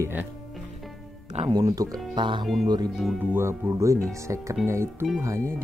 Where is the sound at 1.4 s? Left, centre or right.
Right.